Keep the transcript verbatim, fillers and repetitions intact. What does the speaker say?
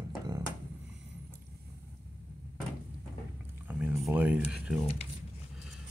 But, uh, I mean, the blade is still.